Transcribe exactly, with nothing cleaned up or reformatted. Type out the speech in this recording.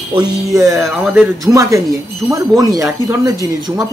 ওই আমাদের ঝুমাকে নিয়ে, ঝুমার বোনই একই ধরনের জিনিস, ঝুমা।